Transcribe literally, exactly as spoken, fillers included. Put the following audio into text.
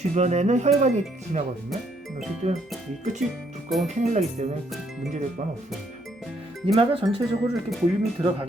주변에는 혈관이 지나거든요. 어쨌든 이 끝이 두꺼운 cannula기 때문에 문제될 건 없습니다. 이마가 전체적으로 이렇게 볼륨이 들어가게.